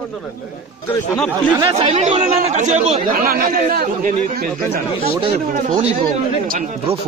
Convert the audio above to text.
Phone bro.